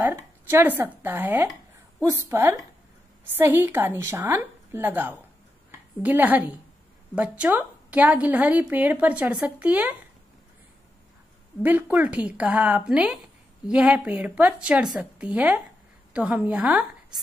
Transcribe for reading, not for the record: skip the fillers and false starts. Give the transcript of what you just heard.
पर चढ़ सकता है उस पर सही का निशान लगाओ। गिलहरी। बच्चों, क्या गिलहरी पेड़ पर चढ़ सकती है? बिल्कुल ठीक कहा आपने, यह पेड़ पर चढ़ सकती है, तो हम यहाँ।